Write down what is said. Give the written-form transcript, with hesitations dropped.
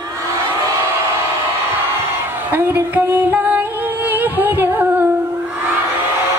अर्कैलाई हेर्यो।